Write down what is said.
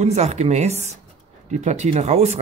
Unsachgemäß die Platine rausreißen.